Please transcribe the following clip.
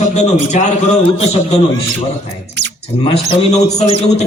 શબ્દનો વિચાર કરો, ઉત શબ્દનો ઈશ્વર થાય છે. જન્માષ્ટમીનો ઉત્સવ એટલે ઉત.